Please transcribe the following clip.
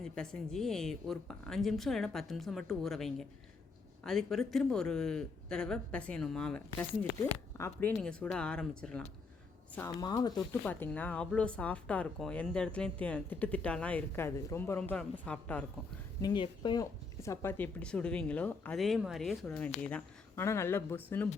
பிசைஞ்சி ஒரு 5 நிமிஷம் இல்லைன்னா 10 நிமிஷம் மட்டும் ஊற வைங்க. அதுக்கு பிறகு திரும்ப ஒரு தடவை பிசையணும். மாவை பிசைஞ்சிட்டு அப்படியே நீங்கள் சுட ஆரம்பிச்சிடலாம். மாவை தொட்டு பார்த்தீங்கன்னா அவ்வளோ சாஃப்டாக இருக்கும். எந்த இடத்துலையும் திட்டு திட்டாலாம் இருக்காது. ரொம்ப ரொம்ப ரொம்ப சாஃப்டாக இருக்கும். நீங்கள் எப்போயும் சப்பாத்தி எப்படி சுடுவீங்களோ அதே மாதிரியே சுட வேண்டியது தான். ஆனால் நல்லா புஸ்ஸுன்னு.